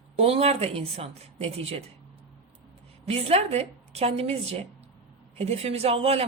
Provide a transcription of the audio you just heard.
Onlar da insan neticede. Bizler de kendimizce hedefimizi Allah alem.